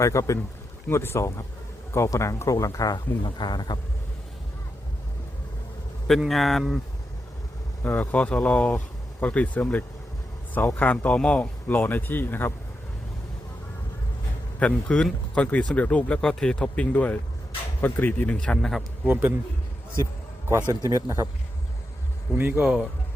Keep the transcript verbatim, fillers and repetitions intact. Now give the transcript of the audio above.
ไปก็เป็นงวดที่สองครับก่อผนังโครงหลังคามุงหลังคานะครับ เป็นงาน เอ่อคอสลอคอนกรีตเสริมเหล็ก เสาคานตอหม้อหล่อในที่นะครับ แผ่นพื้นคอนกรีตสำเร็จรูปแล้วก็เทท็อปปิ้งด้วย คอนกรีตอีกหนึ่งชั้นนะครับ รวมเป็น สิบ กว่าเซนติเมตรนะครับ ตรงนี้ก็